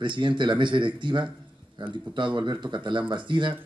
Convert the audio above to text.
Presidente de la mesa directiva, al diputado Alberto Catalán Bastida.